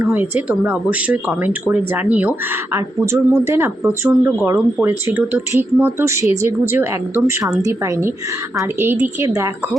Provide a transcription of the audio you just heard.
হয়েছে তোমরা অবশ্যই কমেন্ট করে জানিও। আর পুজোর মধ্যে না প্রচণ্ড গরম পড়েছিল, তো ঠিক মতো সেজে গুজেও একদম শান্তি পাইনি। আর এই দিকে দেখো।